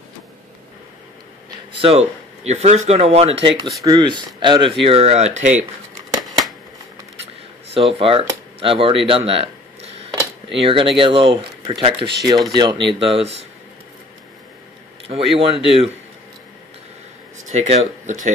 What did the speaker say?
So, you're first going to want to take the screws out of your tape. So far, I've already done that. You're going to get little protective shields, you don't need those. And what you want to do is take out the tape.